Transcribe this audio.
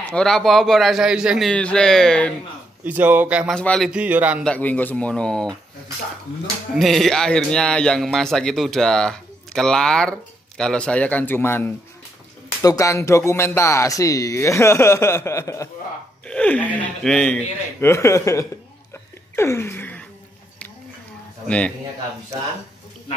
Ora apa-apa, ora usah isin-isin. Ijo akeh Mas Walidi ya ora entek kuwi engko semono. Nih akhirnya yang masak itu udah kelar. Kalau saya kan cuman tukang dokumentasi. Nih. Nih. Kehabisan.